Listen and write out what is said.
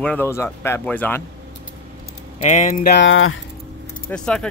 One of those bad boys on. And this sucker